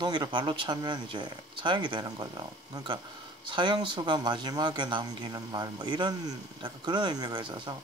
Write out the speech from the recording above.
엉덩이를 발로 차면 이제 사형이 되는 거죠. 그러니까 사형수가 마지막에 남기는 말 뭐 이런 약간 그런 의미가 있어서.